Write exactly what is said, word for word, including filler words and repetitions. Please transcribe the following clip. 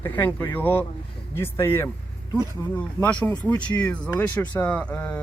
Тихенько його дістаємо. Тут в нашому случаї залишився.